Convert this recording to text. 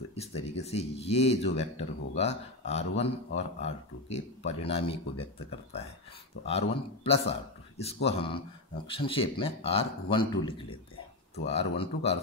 तो इस तरीके से ये जो वेक्टर होगा R1 और R2 के परिणामी को व्यक्त करता है। तो R1 plus R2, इसको हम संक्षेप में R12 लिख लेते हैं। तो R12 का।